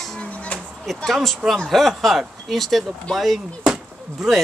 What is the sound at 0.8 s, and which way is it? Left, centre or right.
Speech, centre.